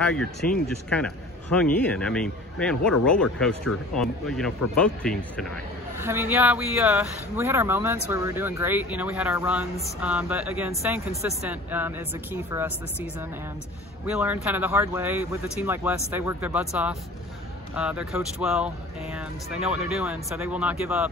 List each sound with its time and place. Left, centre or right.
0.0 s speech: centre
14.0 s speech: centre